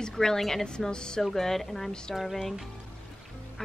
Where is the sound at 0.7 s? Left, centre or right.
Left.